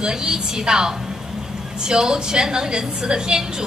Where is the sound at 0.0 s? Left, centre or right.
Centre.